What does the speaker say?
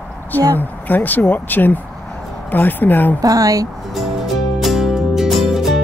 So, thanks for watching. Bye for now. Bye.